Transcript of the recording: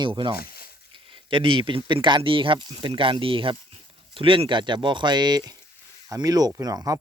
นิ้วพี่น้อง จะดีเป็นการดีครับ เป็นการดีครับ ทุเรียนก็จะบ่ค่อยมีโรคพี่น้องเฮา